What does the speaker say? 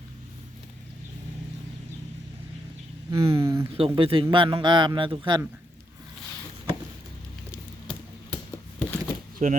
ส่งไปถึงบ้านน้องอาร์มนะทุกท่าน ส่วน